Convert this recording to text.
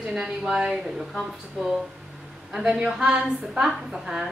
In any way that you're comfortable. And then your hands, the back of the hands.